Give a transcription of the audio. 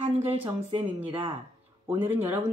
한글 정쌤입니다. 오늘은 여러분.